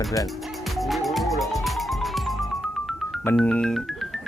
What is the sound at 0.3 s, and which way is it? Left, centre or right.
Music, centre.